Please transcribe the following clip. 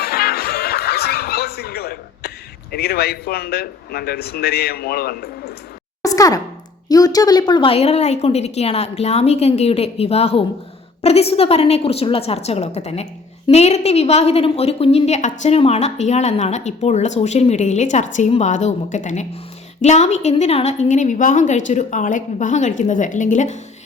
പക്ഷെ ഇപ്പോ സിംഗിളാണ്. എനിക്കൊരു വൈഫുണ്ട്, നല്ലൊരു സുന്ദരിയായ മോളുമുണ്ട്. നമസ്കാരം. യൂട്യൂബിൽ ഇപ്പോൾ വൈറലായിക്കൊണ്ടിരിക്കുകയാണ് ഗ്ലാമി ഗംഗയുടെ വിവാഹവും പ്രതിശ്രുത വരനെക്കുറിച്ചുള്ള ചർച്ചകളൊക്കെ തന്നെ. നേരത്തെ വിവാഹിതനും ഒരു കുഞ്ഞിന്റെ അച്ഛനുമാണ് ഇയാളെന്നാണ് ഇപ്പോഴുള്ള സോഷ്യൽ മീഡിയയിലെ ചർച്ചയും വാദവുമൊക്കെ തന്നെ. ഗ്ലാമി എന്തിനാണ് ഇങ്ങനെ വിവാഹം കഴിച്ചൊരു ആളെ വിവാഹം കഴിക്കുന്നത്, അല്ലെങ്കിൽ